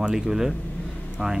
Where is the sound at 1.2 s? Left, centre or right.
Right.